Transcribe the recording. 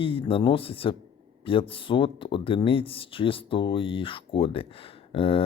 Наноситься 500 одиниць чистої шкоди.